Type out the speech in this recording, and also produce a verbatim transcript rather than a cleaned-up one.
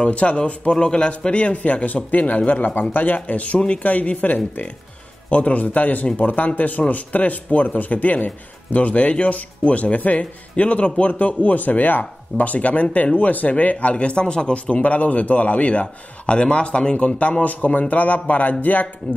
Aprovechados, por lo que la experiencia que se obtiene al ver la pantalla es única y diferente. Otros detalles importantes son los tres puertos que tiene, dos de ellos U S B C y el otro puerto U S B A, básicamente el U S B al que estamos acostumbrados de toda la vida. Además, también contamos como entrada para jack.